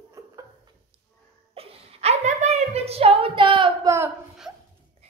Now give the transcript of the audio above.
I never even showed them.